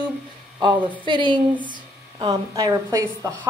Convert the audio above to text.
All the fittings. I replaced the